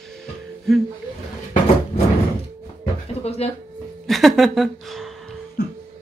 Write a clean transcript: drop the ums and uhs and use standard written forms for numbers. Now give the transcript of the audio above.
Я такой взгляд.